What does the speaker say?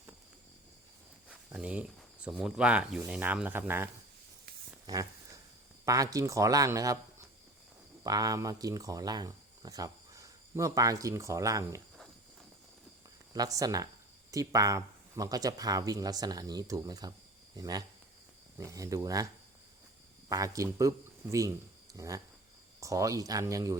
อันนี้สมมุติว่าอยู่ในน้ำนะครับนะ ปลากินขอล่างนะครับ ปลามากินขอล่างนะครับ เมื่อปลากินขอล่างเนี่ย ลักษณะที่ปลามันก็จะพาวิ่งลักษณะนี้ถูกไหมครับ เห็นไหม เนี่ยให้ดูนะ ปลากินปุ๊บวิ่งนะ ขออีกอันยังอยู่